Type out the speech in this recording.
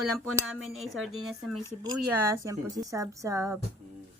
Ulam po namin ay sardinas na may sibuyas. Yan po si Sabsab.